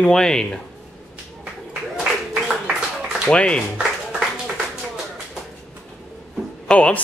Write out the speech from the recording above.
Wayne. Wayne. Oh, I'm